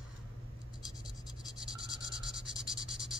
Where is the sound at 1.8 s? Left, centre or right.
Centre.